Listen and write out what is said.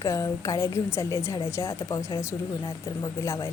काड्या घेऊन चालले आहे झाडाच्या. आता पावसाळा सुरू होणार तर मग लावायला.